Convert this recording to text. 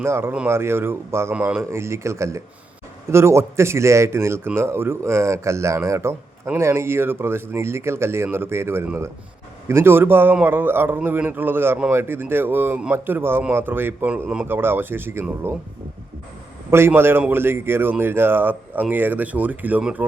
അടർന്നു മാറിയ ഒരു ഭാഗമാണ് ഇല്ലിക്കൽ കല്ല്. ഇതൊരു ഒറ്റ ശിലയായിട്ട് നിൽക്കുന്ന ഒരു കല്ലാണ് കേട്ടോ. അങ്ങനെയാണ് ഈ ഒരു പ്രദേശത്തിന് ഇല്ലിക്കൽ കല്ല് എന്നൊരു പേര് വരുന്നത്. ഇതിന്റെ ഒരു ഭാഗം അടർന്നു വീണിട്ടുള്ളത് കാരണമായിട്ട് ഇതിന്റെ മറ്റൊരു ഭാഗം മാത്രമേ ഇപ്പോൾ നമുക്കവിടെ അവശേഷിക്കുന്നുള്ളൂ. അപ്പോൾ ഈ മലയുടെ മുകളിലേക്ക് കയറി വന്നു കഴിഞ്ഞാൽ അങ്ങ് ഏകദേശം 1 കിലോമീറ്ററോളം.